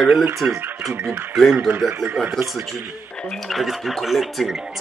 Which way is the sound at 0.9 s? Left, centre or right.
Centre.